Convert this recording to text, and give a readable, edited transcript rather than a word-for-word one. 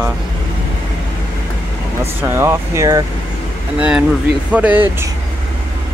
Let's turn it off here and then review footage.